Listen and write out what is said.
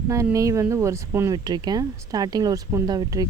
நான் நெய் வந்து ஒரு ஸ்பூன் விட்டுருக்கேன். ஸ்டார்டிங்கில் ஒரு ஸ்பூன் தான் விட்டுருக்கேன்.